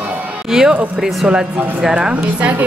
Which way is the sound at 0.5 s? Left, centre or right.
Centre.